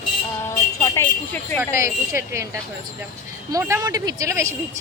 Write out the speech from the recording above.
6টা 21-এর ট্রেন। 6টা 21-এর ট্রেনটা ধরেছিলাম। মোটামুটি ভিড় ছিল, বেশি ভিড়।